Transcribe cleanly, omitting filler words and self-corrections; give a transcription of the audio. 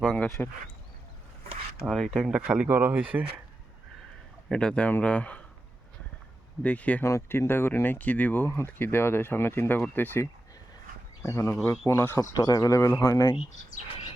পাঙ্গাসের। আর এই ট্যাঙ্কটা খালি করা হয়েছে, এটাতে আমরা দেখি, এখনো চিন্তা করি নাই কি দিব কি দেওয়া যায়, সামনে চিন্তা করতেছি। এখনো পোনা সব তো অ্যাভেলেবেল হয় নাই।